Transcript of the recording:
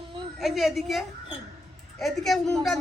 এই যে এদিকে এদিকে উনুনটা।